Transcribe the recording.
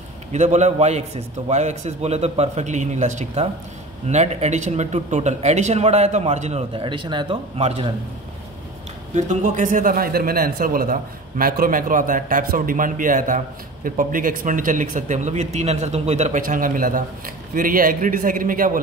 इधर बोला Y axis, तो वाई एक्सिस बोले तो परफेक्टली इनइलास्टिक था। नेट एडिशन में to total, addition word आया तो मार्जिनल होता है, एडिशन आया तो मार्जिनल। फिर तुमको कैसे था ना, इधर मैंने आंसर बोला था, मैक्रो मैक्रो आता है, types of demand भी आया था, फिर पब्लिक एक्सपेंडिचर लिख सकते हैं, मतलब ये तीन आंसर तुमको इधर पहचान का मिला था। फिर ये एग्री डिसएग्री में क्या बोला?